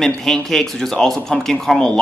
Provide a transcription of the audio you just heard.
Pancakes, which was also pumpkin caramel